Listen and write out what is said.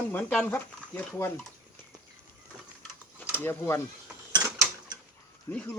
เหมือนกันครับ เกียร์พวน เกียร์พวน นี่คือ